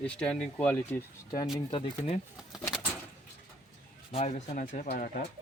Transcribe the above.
Standing quality, স্ট্যান্ডিংটা দেখে নিন, vibration আছে পায়রাটার।